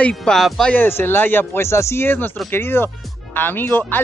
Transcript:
Ay, papaya de Celaya, pues así es nuestro querido amigo.